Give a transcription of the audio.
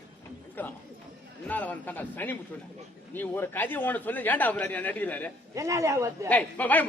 இருக்கலாமா? உன்னால வந்து சனி முச்சுன. நீ ஒரு கதி ஒண்ணு சொல்லு, ஏன்டா அவர் நடிக்கிறாரு? என்னால வந்து? டேய், வாய்.